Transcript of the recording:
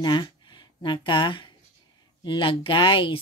Na nakalagay.